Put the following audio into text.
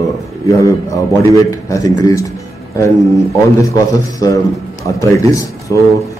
You have a body weight has increased, and all this causes arthritis. So